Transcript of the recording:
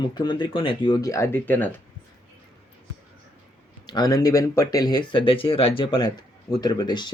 मुख्यमंत्री कोण आहेत? योगी आदित्यनाथ. आनंदीबेन पटेल हे सध्याचे राज्यपाल आहेत उत्तर प्रदेशचे.